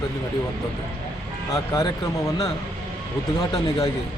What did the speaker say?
ನಡೆಯುವಂಥದ್ದು. ಆ ಕಾರ್ಯಕ್ರಮವನ್ನು ಉದ್ಘಾಟನೆಗಾಗಿ.